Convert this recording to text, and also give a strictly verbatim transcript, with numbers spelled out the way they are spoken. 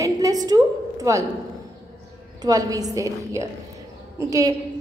ten plus two, twelve. twelve is there here. Okay.